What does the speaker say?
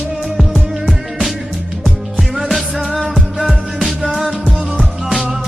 Kime desem derdimi ben bulutlar.